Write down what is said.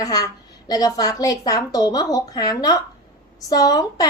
นะคะ แล้วก็ฝากเลข3ตัวมา6หางเนาะ 2